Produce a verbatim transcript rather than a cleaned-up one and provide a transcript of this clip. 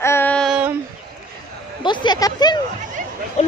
آه بص يا كابتن.